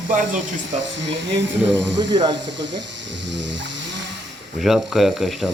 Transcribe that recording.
Bardzo czysta w sumie. Nie wiem, czy my wybierali cokolwiek. Żabka jakaś tam.